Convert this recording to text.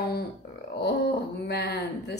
Oh man, this